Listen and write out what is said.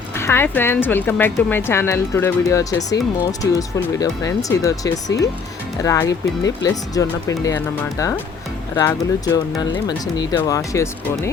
Hi friends, welcome back to my channel. Today video వచ్చేసి most useful video friends. ఇది వచ్చేసి రాగి పిండి ప్లస్ జొన్న పిండి అన్నమాట. రాగులు జొన్నల్ని మంచి నీట్గా వాష్ చేసుకొని.